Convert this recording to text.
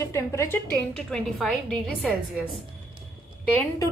Temperature 10 to 25 degree Celsius. 10 to